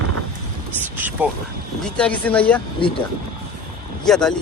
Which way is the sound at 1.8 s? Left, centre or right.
Centre.